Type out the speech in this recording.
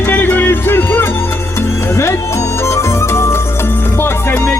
Elleri göreyim çırpın. Evet. Bak sen ne